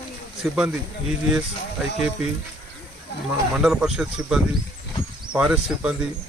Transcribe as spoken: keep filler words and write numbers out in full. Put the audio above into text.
సిబ్బంది, EGS, IKP, మండల పరిషత్ సిబ్బంది, ఫారెస్ట్ సిబ్బంది.